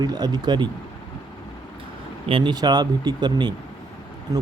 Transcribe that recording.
अधिकारी यांनी शाळा भेटी करणे.